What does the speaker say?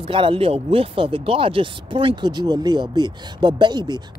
Got a little whiff of it. God just sprinkled you a little bit. But baby,